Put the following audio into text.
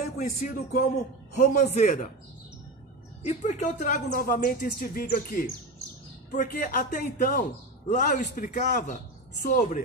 Conhecido como romãzeira. E por que eu trago novamente este vídeo aqui? Porque até então, lá eu explicava sobre